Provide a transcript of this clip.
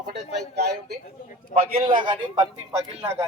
ఒకటే సైజ్ కాయ ఉండి పగిలినా కానీ, పత్తి పగిలినా కానీ.